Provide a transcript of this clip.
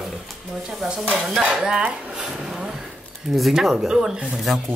Nó chặt vào xong rồi nó nở ra ấy. Đó. Nó dính vào kìa. Luôn. Không phải dao.